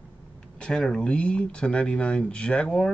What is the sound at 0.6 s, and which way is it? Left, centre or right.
Speech, centre.